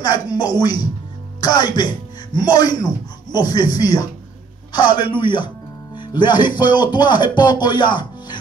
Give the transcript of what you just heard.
Ngai mo ui. Kaibe, moinu, mo fiafia. Hallelujah. Lea hifo e o tua he poko ia.